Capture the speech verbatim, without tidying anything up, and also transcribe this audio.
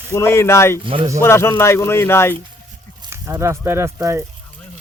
কোনো ই নাই, প্রশাসন নাই, কোনো ই নাই। আর রাস্তায় রাস্তায়।